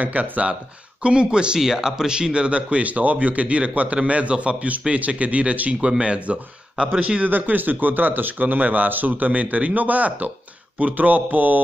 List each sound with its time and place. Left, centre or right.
0.0 s speech: right
1.0 s speech: right
1.6 s speech: centre; by 6.9 s right
7.2 s speech: right